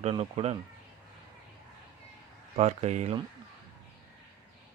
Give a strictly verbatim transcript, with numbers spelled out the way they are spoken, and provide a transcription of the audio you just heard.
உடனுக்குடன் பார்க்க இயலும்.